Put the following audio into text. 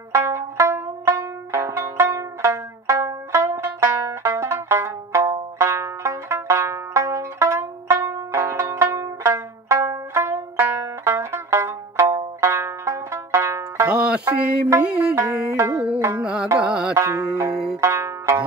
Asimi jiu nagachi.